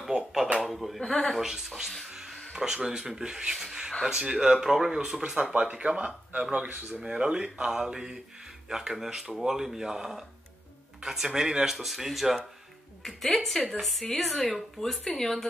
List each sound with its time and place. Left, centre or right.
0.6 s a sound: centre
1.0 s a woman's voice: centre
1.3 s speech: centre
2.0 s a sound: centre
2.5 s speech: centre
3.5 s a sound: centre
4.0 s speech: centre
4.9 s speech: right
6.9 s a woman's voice: centre